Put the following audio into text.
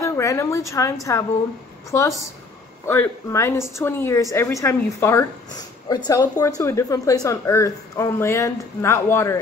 Randomly time travel plus or minus 20 years every time you fart, or teleport to a different place on Earth, on land, not water,